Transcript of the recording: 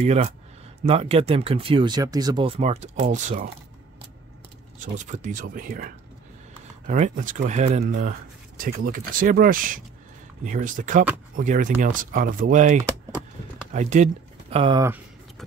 You gotta not get them confused. Yep, these are both marked also. So let's put these over here. All right, let's go ahead and take a look at this airbrush. And here is the cup. We'll get everything else out of the way. I did, let's put